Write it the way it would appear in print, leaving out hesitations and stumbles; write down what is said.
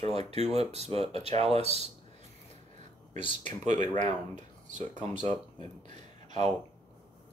They're like tulips, but a chalice is completely round, so it comes up, and how